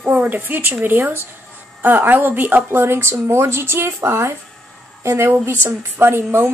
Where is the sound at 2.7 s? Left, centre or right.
Right.